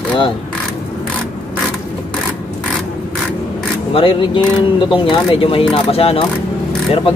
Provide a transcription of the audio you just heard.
Ayan. Kung maririnig nyo yung lutong niya, medyo mahina pa siya, no? Pero pag